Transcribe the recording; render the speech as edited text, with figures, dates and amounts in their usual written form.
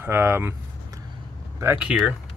Back here,